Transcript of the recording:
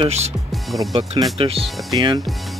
Little book connectors at the end.